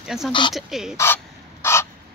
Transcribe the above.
And something to eat.